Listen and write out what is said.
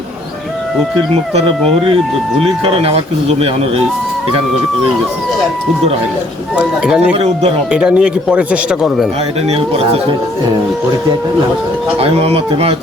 উকিল মুক্তারের বহুরি ভুলির কারণে আমার কিছু জমি এখনো এখানে রয়ে গেছে, উদ্ধার হয়নি। এটা নিয়ে উদ্ধার হবে। এটা নিয়ে কি পরে চেষ্টা করবেন? হ্যাঁ, এটা নিয়ে আমি পরে চেষ্টা করব। আমি মোহাম্মদ হেমায়ত।